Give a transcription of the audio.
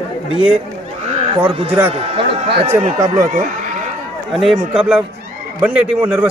BA 4 Gujarat વચ્ચે મુકાબલો હતો અને એ મુકાબલા બંને ટીમો નર્વસ.